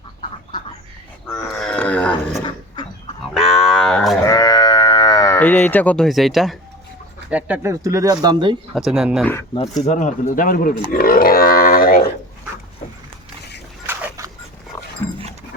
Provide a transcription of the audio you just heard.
এইটা কত হয়েছে এইটা? একটা একটা তুলে দেওয়ার দাম দেই। আচ্ছা, নেন নেন। না, তুই ধরেন, হাত তুলে ড্রাইভার করে দেন।